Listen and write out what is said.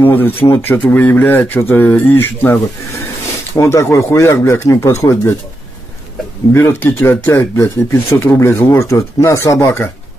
Смотрит, смотрит, что-то выявляет, что-то ищет, нахуй. Он такой хуяк, блядь, к нему подходит, блядь. Берет китель, оттягивает, блядь, и 500 рублей ложит, вот, на, собака.